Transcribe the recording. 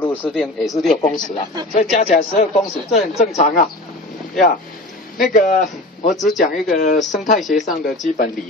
路也是6公尺啊，所以加起来12公尺，这很正常啊。呀，那个我只讲一个生态学上的基本理。